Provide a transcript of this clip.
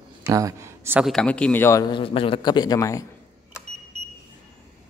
Rồi, sau khi cắm cái kim này rồi, bắt chúng ta cấp điện cho máy.